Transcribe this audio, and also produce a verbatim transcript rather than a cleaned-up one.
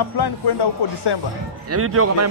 Plan kwenda huko Disemba. Inabidi pia ukafanya.